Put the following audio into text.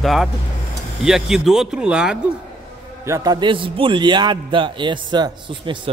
E aqui do outro lado já tá desbulhada essa suspensão.